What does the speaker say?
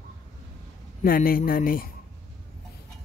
Nani, nani.